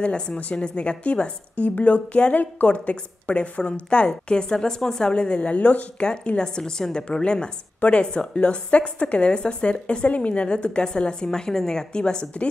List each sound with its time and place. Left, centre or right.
0.0 s a woman's voice: left
6.3 s a woman's voice: centre
11.9 s a woman's voice: left